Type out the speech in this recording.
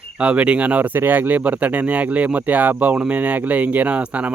Wedding anniversary ಆಗಲಿ, ಬರ್ತಡೇನೇ ಆಗಲಿ, ಮತ್ತು ಹಬ್ಬ ಹುಣ್ಣಿಮೆನೇ ಆಗಲಿ, ಹಿಂಗೇನೋ ಸ್ನಾನ.